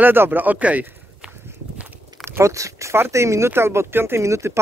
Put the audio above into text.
Ale dobra, okej. Od czwartej minuty albo od piątej minuty.